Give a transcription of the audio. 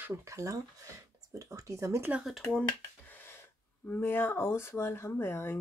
Color. Das wird auch dieser mittlere Ton. Mehr Auswahl haben wir ja eigentlich.